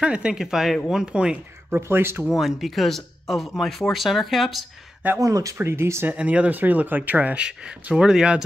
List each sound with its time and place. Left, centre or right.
0.0 s speech: centre
1.7 s speech: right
2.2 s speech: centre
5.2 s speech: right
5.6 s speech: right
6.0 s speech: right
7.9 s speech: centre